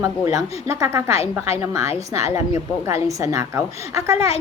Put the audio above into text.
Magulang, nakakakain ba kayo ng maayos na alam niyo po galing sa nakaw? Akalain